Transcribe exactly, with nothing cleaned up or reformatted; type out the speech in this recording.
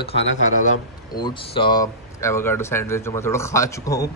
खाना खा रहा था, oats avocado sandwich जो मैं थोड़ा खा चुका हूँ।